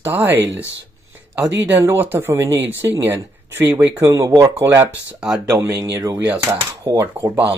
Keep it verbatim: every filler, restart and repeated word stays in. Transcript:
Styles. Ja, det är ju den låten från vinylsingeln. Three Way Kung och War Collapse. Ja, de är inga roliga så här hardcore band.